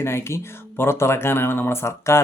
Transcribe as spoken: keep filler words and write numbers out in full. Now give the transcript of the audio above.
ആക്കി പുറത്തിറക്കാനാണ് നമ്മുടെ സർക്കാർ.